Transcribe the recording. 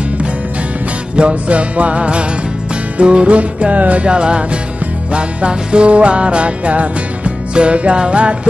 Yo semua turun ke jalan, lantang suarakan segala.